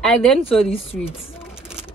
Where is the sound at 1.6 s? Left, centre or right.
Centre.